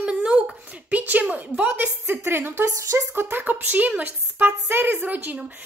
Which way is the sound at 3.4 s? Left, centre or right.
Right.